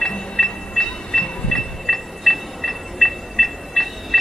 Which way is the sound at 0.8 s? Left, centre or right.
Left.